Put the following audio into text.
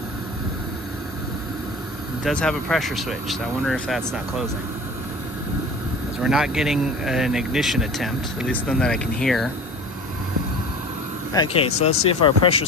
It does have a pressure switch, so I wonder if that's not closing. Because we're not getting an ignition attempt, at least none that I can hear. Okay, so let's see if our pressure